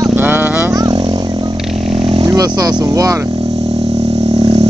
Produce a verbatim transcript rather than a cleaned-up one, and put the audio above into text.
Uh-huh. You must saw some water.